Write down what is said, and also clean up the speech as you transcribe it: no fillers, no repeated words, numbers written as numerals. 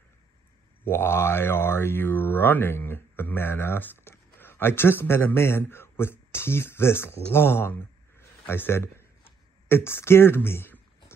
Why are you running? The man asked. I just met a man with teeth this long, I said. It scared me.